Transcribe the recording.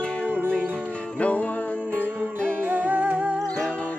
Knew me, no one knew me. Hello.